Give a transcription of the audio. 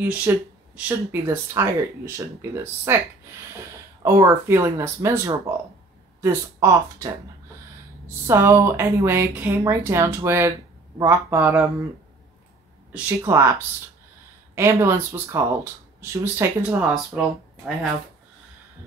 You shouldn't be this tired. You shouldn't be this sick or feeling this miserable this often. So anyway, came right down to it, rock bottom. She collapsed. Ambulance was called. She was taken to the hospital. I have